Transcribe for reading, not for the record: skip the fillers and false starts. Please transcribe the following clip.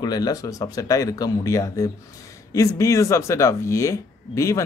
இல்லை, ஸோ சப்செட்டாக இருக்க முடியாது. Is B is subset of A? B.